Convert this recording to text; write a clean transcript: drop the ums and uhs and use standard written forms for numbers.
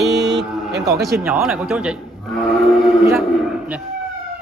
Em còn cái xin nhỏ này cô chú anh chị. Đi ra nè.